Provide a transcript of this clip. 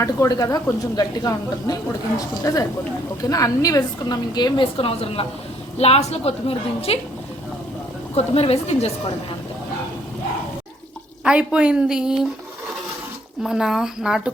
నాటుకోడి కదా, కొంచెం గట్టిగా ఉంటుంది, ఉడికించుకుంటే సరిపోతుంది. ఓకేనా? అన్నీ వేసేసుకున్నాం, ఇంకేం వేసుకునే అవసరం లా. లాస్ట్లో కొత్తిమీర దించి కొత్తిమీర వేసి దించేసుకోవడమే, అంతే. అయిపోయింది మన నాటు.